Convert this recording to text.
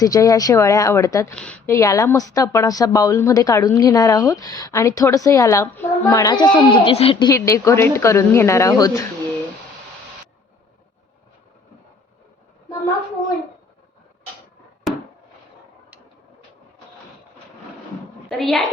तिच्या या शेवाळ्या आवडतात. तर याला मस्त आपण असा बाउलमध्ये काढून घेणार आहोत आणि थोडंसं याला मनाच्या समजुतीसाठी डेकोरेट करून घेणार आहोत. Mama phone. तर या.